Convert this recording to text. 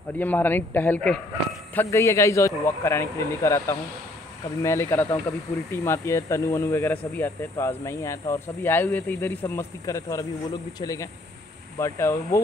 और ये महारानी टहल के थक गई है गाइज, और वॉक कराने के लिए लेकर आता हूँ, कभी मैं लेकर आता हूँ, कभी पूरी टीम आती है, तनु वनु वगैरह सभी आते हैं। तो आज मैं ही आया था और सभी आए हुए थे इधर ही, सब मस्ती कर रहे थे और अभी वो लोग भी चले गए। बट वो।